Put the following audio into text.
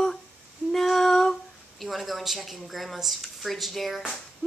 No. You want to go and check in Grandma's Frigidaire?